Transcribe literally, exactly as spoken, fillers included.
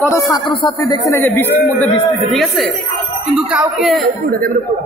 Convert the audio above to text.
কত ছাত্রছাত্রী দেখছেন এই যে বৃষ্টির মধ্যে বৃষ্টিতে, ঠিক আছে, কিন্তু কাউকে।